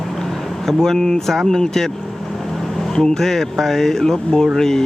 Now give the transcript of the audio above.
ขบวน 317 กรุงเทพไปลพบุรี